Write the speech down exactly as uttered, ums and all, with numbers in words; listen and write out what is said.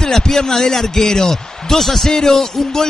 Las piernas del arquero. dos a cero, un gol.